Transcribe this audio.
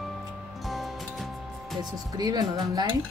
Se suscriben, nos dan like.